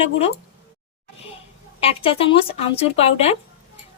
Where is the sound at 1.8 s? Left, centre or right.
Centre.